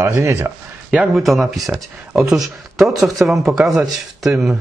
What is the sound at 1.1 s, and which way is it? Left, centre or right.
Speech, centre.